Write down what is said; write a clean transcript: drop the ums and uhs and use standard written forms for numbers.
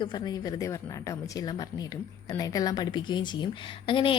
പറഞ്ഞ് വെറുതെ പറഞ്ഞ കേട്ടോ, അമ്മച്ചി എല്ലാം പറഞ്ഞു തരും, നന്നായിട്ടെല്ലാം പഠിപ്പിക്കുകയും ചെയ്യും. അങ്ങനെ.